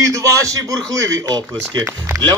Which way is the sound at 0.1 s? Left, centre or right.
Right.